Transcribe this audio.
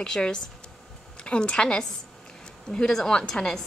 Pictures. And tennis. And who doesn't want tennis?